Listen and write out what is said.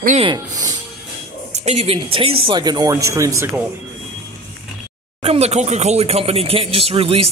It even tastes like an orange creamsicle. How come the Coca-Cola company can't just release